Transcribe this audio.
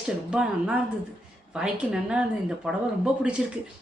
ரொம்ப நல்லா இருந்தது, வாய்க்கு நல்லா இருந்தது, இந்த புடவை ரொம்ப பிடிச்சிருக்கு.